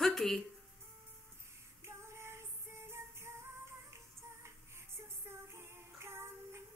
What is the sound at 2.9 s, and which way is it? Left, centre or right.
Music, right.